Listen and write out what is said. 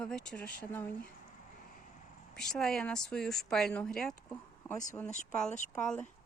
Вечора, шановні. Пішла я на свою шпальну грядку. Ось вони шпали, шпали.